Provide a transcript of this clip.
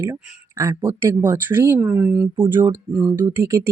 আর প্রত্যেক বছরই পুজোর 2 থেকে